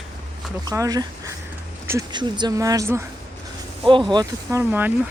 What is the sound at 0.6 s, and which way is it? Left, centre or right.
Speech, centre.